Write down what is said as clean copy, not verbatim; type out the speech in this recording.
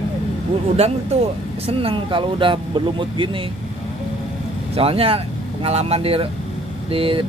Udang itu seneng kalau udah berlumut gini. Soalnya pengalaman di